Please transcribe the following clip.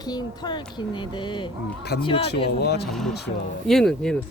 긴 털 긴 애들. 단모 치와와, 장모 치와와. 얘는.